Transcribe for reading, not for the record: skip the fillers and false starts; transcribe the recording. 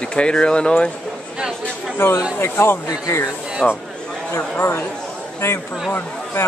Decatur, Illinois? No, they call them Decatur. Oh. They're probably named for one family.